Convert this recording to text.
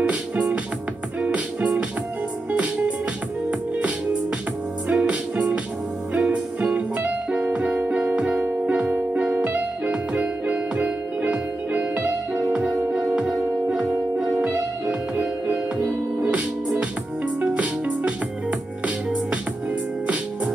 (no speech)